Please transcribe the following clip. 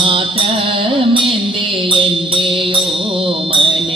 മാത്രമെന്തേ എന്റെയോ മനെ.